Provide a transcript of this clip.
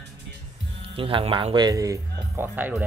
Những hàng mạng về thì có thấy đồ đẹp.